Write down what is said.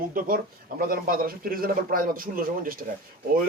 মুগ্ধকর। আমরা জানাম বাজারে সবচেয়ে রিজনেবল প্রাইস মাত্র 1650 টাকায়। ওই।